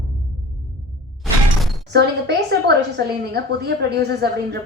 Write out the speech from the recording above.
So நீங்க பேசுறப்போ ஒரு விஷயம் சொல்லியிருந்தீங்க, புதிய ப்ரொடியூசர்ஸ் அப்படின்ற.